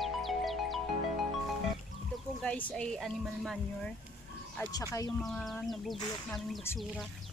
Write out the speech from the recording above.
Ito po guys ay animal manure at saka yung mga nabubulok naming basura.